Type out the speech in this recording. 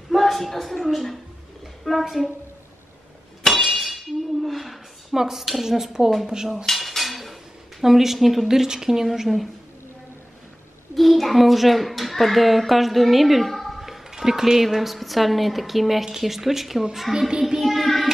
Макси, осторожно. Макси. Ну, Макси. Макс, осторожно с полом, пожалуйста. Нам лишние тут дырочки не нужны. Мы уже под каждую мебель приклеиваем специальные такие мягкие штучки, в общем.